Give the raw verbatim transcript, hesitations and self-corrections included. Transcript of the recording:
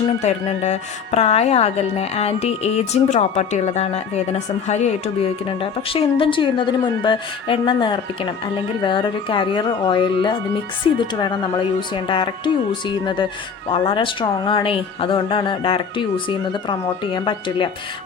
തരുന്നുണ്ട്. പ്രായമാകലിനെ anti ageing property ഉള്ളതാണ്. വേദന സംഹാരിയായിട്ട് ഉപയോഗിക്കുന്നുണ്ട്. പക്ഷേ എന്തും ചെയ്യുന്നതിന് മുൻപ് എണ്ണ നേർപ്പിക്കണം, അല്ലെങ്കിൽ വേറൊരു കാരിയർ ഓയിലിൽ അത് മിക്സ് ചെയ്തിട്ട് വേണം നമ്മൾ യൂസ് ചെയ്യാൻ. ഡയറക്റ്റ് യൂസ് ചെയ്യുന്നത് വളരെ സ്ട്രോങ് ആണേ, അതുകൊണ്ടാണ് ഡയറക്റ്റ് യൂസ് ചെയ്യുന്നത് പ്രൊമോട്ട് ചെയ്യാൻ പറ്റില്ല.